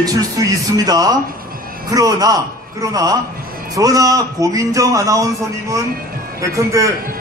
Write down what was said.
외칠 수 있습니다. 그러나 저나 고민정 아나운서님은 예컨대.